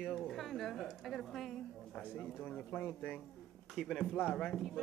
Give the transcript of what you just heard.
Kinda. I got a plane. I see you doing your plane thing. Keeping it fly, right?